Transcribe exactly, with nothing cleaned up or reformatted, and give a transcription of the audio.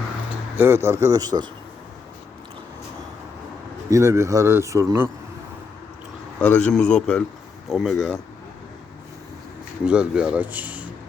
Evet arkadaşlar. Yine bir hararet sorunu. Aracımız Opel Omega. Güzel bir araç.